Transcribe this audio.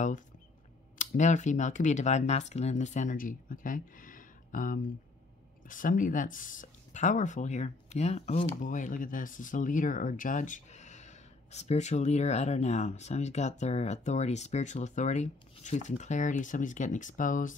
Both. Male or female. It could be a divine masculine in this energy, okay? Somebody that's powerful here. Yeah. Oh boy, look at this. It's a leader or judge. Spiritual leader. I don't know. Somebody's got their authority, spiritual authority, truth and clarity. Somebody's getting exposed.